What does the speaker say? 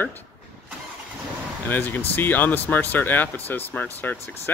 And as you can see on the SmartStart app, it says SmartStart success.